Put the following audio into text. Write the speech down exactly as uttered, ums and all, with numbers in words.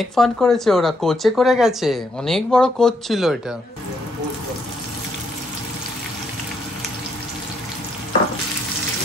Fun করেছে ওরা, কোচে করে গেছে, অনেক বড় কোচ ছিল এটা।